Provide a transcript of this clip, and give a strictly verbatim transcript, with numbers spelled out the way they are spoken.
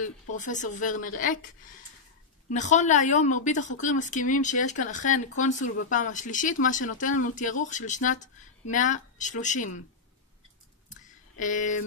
פרופסור ורנר אק. נכון להיום מרבית החוקרים מסכימים שיש כאן אכן קונסול בפעם השלישית, מה שנותן לנו תיארוך של שנת מאה שלושים.